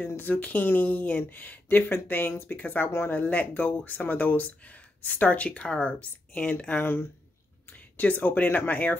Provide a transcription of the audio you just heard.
And zucchini and different things because I want to let go some of those starchy carbs. And just opening up my air